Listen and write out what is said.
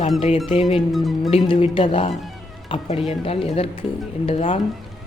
அன்றைய தேவை முடிந்து விட்டதா? அப்படி என்றால் எதற்கு என்றுதான்.